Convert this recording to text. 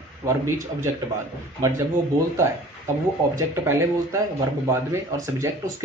Verb बीच, object बाद। But जब वो बोलता है तब वो ऑब्जेक्ट पहले बोलता है, वर्ब बाद में, और सब्जेक्ट उसके।